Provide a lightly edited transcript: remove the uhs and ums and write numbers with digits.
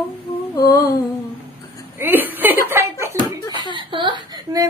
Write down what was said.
Oh. Title. Huh?